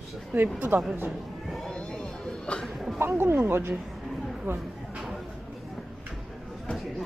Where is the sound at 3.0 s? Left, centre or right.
Right.